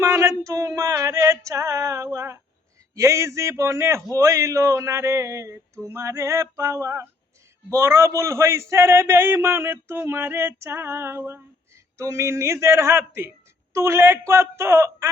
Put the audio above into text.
মানে তোমারে চাওয়া, এই জীবনে হইল না রে তোমারে পাওয়া। বড় ভুল হইছে রে বেঈমান তোমারে চাওয়া। তুমি নিজের হাতে তুলে কত।